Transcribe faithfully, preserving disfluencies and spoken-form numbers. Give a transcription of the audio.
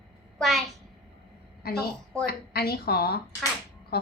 ไป อันนี้ คน อันนี้ขอ ไข่ ขอ